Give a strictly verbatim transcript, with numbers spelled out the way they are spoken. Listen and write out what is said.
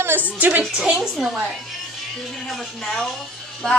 The stupid tank's in the way. He was gonna come with Mel.